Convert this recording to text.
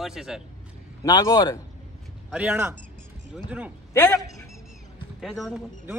से सर। नागौर। हरियाणा। झुंझुनू। तेज तेज।